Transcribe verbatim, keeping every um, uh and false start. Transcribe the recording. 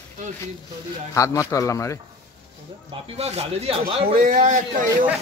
হাত মারতে পারলাম না রে। বাপি বা গালে দিয়ে আবার। সরে আয় একটা।